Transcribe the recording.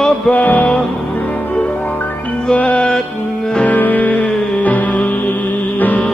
About that name.